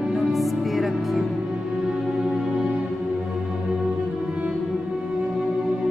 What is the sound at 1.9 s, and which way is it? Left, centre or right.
Music, centre.